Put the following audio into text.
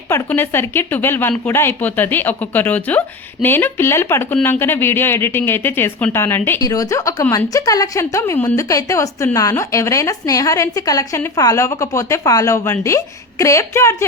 పడుకునేసరికి 12, 1 కూడా అయిపోతుంది ఒక్కొక్క రోజు. నేను పిల్లలు పడుకున్నాకనే వీడియో ఎడిటింగ్ అయితే చేసుకుంటానండి. ఈ రోజు ఒక మంచి కలెక్షన్ తో మీ ముందుకైతే వస్తున్నాను. ఎవరైనా స్నేహ రెన్సీ కలెక్షన్ ని ఫాలో అవ్వకపోతే ఫాలో అవ్వండి. క్రేప్.